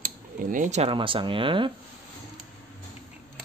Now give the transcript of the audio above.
Ini cara masangnya.